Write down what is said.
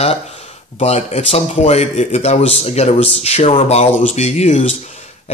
But at some point, that was, again, it was shareware model that was being used.